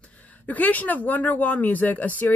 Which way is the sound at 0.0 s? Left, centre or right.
Centre.